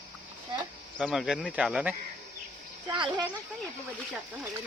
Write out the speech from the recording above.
હે? તાર મગજ નહીં ચાલે ને? ચાલે ને, કઈ એટલું બધું ચાલતું હવે.